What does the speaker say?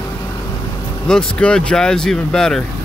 Looks good, drives even better.